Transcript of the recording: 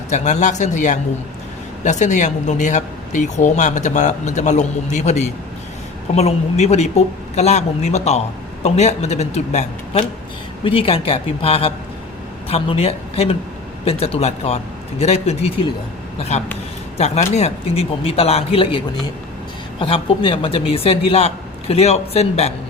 จากนั้นลากเส้นทะแยงมุม แล้วเส้นทะแยงมุมตรงนี้ครับ ตีโค้งมามันจะมาลงมุมนี้พอดี พอมาลงมุมนี้พอดีปุ๊บก็ลากมุมนี้มาต่อ ตรงเนี้ยมันจะเป็นจุดแบ่ง เพราะฉะนั้นวิธีการแกะพิมพ์พระครับทำตรงเนี้ยให้มันเป็นจัตุรัสก่อน ถึงจะได้พื้นที่ที่เหลือนะครับ จากนั้นเนี่ยจริงๆผมมีตารางที่ละเอียดกว่านี้ พอทำปุ๊บเนี่ยมันจะมีเส้นที่ลากคือเรียกว่าเส้นแบ่ง